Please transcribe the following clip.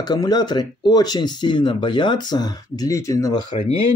Аккумуляторы очень сильно боятся длительного хранения.